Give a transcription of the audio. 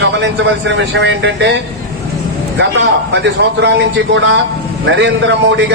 గమనించవలసిన విషయం ఏంటంటే, గత 10 సంవత్సరాల నుంచి కూడా నరేంద్ర మోడీ.